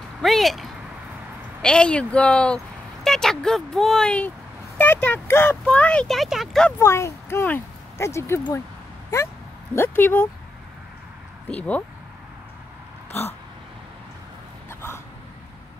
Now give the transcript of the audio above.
Bring it. There you go. That's a good boy. That's a good boy. That's a good boy. Come on. That's a good boy. Huh? Look, people. People. Ball. The ball.